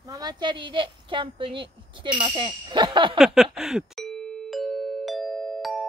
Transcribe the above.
ママチャリでキャンプに来てません。